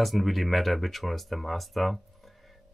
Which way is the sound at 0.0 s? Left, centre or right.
Centre.